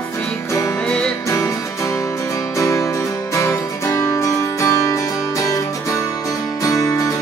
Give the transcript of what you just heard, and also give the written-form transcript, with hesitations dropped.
Wie Kometen.